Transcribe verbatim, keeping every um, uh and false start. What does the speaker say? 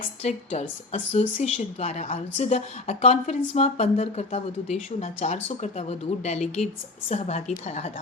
એક્સટ્રેક્ટર્સ association દ્વારા આયોજિત આ કોન્ફરન્સમાં પંદર કરતાં વધુ દેશોના ચારસો કરતાં વધુ ડેલિગેટ્સ સહભાગી થયા હતા.